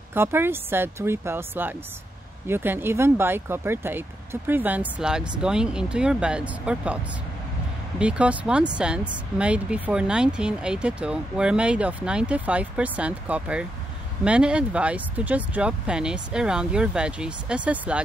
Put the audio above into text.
Copper is said to repel slugs. You can even buy copper tape to prevent slugs going into your beds or pots. Because 1 cents made before 1982 were made of 95% copper, many advise to just drop pennies around your veggies as a slug.